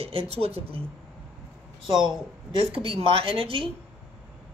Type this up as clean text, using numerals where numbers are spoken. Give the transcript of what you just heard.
Intuitively. So this could be my energy.